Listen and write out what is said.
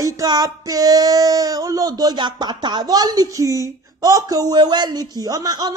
You can pay. Olodo yakpata. Vbọ leak? Okay, we wẹ leak. Ọ